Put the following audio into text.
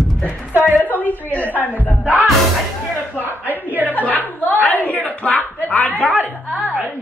Sorry, that's only 3 and the time is up. Nah, I didn't hear the clock. I didn't hear the clock. I didn't hear the clock. I got it. I didn't.